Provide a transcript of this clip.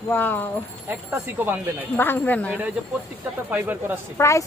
Wow. একটা সিকো ভাঙবে না এটা। ভাঙবে না। এটা এই যে প্রত্যেকটাতে ফাইবার করা সিক। প্রাইস।